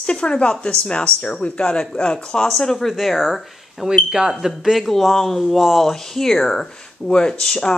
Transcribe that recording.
Different about this master. We've got a closet over there, and we've got the big long wall here, which